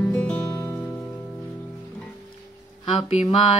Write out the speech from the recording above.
Happy.